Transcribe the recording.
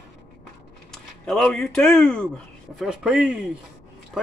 Hello, YouTube! FSP.